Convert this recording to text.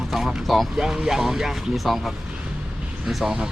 ซ้อมครับซ้อม ยังยังยัง นี่ซ้อมครับ นี่ซ้อมครับ